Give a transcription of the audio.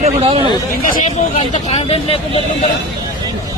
ఇంతసేపు అంత కాన్ఫిడెంట్ లేకుండా ఎట్లుంటారు?